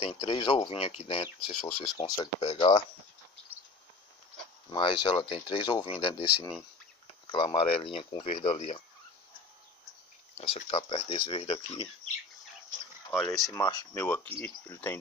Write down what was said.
Tem três ovinhos aqui dentro, não sei se vocês conseguem pegar. Mas ela tem três ovinhos dentro desse ninho. Aquela amarelinha com verde ali, ó. Essa que tá perto desse verde aqui. Olha, esse macho meu aqui, ele tem